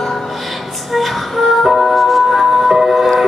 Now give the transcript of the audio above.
最后。